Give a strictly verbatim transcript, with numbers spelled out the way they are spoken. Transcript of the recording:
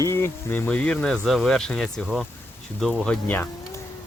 І неймовірне завершення цього чудового дня.